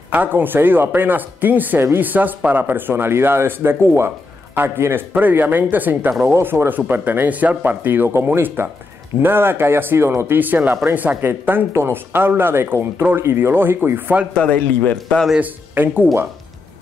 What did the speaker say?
Ha concedido apenas 15 visas para personalidades de Cuba, a quienes previamente se interrogó sobre su pertenencia al Partido Comunista. Nada que haya sido noticia en la prensa que tanto nos habla de control ideológico y falta de libertades en Cuba.